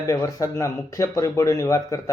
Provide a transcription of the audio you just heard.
વરસાદના મુખ્ય પરિબળોની વાત કરતા.